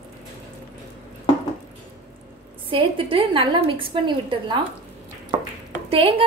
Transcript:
சேர்த்துட்டு நல்லா மிக்ஸ் பண்ணி விட்டுடலாம். தேங்காய்